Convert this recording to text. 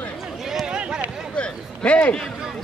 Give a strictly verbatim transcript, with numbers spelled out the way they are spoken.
¿Qué?